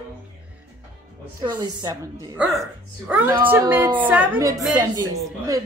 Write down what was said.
Early 70s. Early to mid 70s. Mid 70s.